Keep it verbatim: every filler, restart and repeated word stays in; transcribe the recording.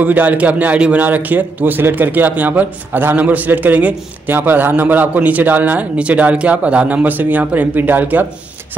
भी डाल के अपने आईडी बना रखी है तो वो सिलेक्ट करके आप यहाँ पर आधार नंबर सेलेक्ट करेंगे। तो यहाँ पर आधार नंबर आपको नीचे डालना है, नीचे डाल के आप आधार नंबर से भी यहाँ पर एम पिन डाल के आप।